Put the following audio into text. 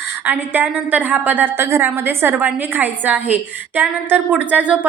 आणि त्यानंतर हा पदार्थ घरामध्ये सर्वांनी खायचा आहे. त्यानंतर पुढचा जो